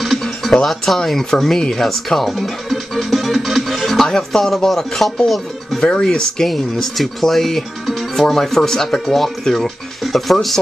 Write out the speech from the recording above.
Well, that time for me has come. I have thought about a couple of various games to play for my first epic walkthrough. The first